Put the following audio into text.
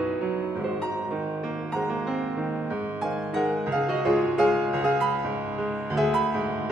(no speech)